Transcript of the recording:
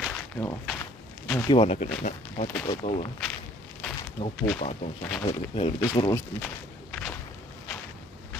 Joo. Ihan kivan näköinen paikka toi tollanen. Joku puu kaatuu, se on helvetin surullista.